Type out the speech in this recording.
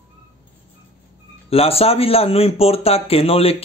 La sábila no importa que no le